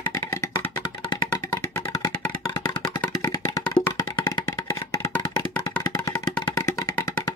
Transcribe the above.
(no speech)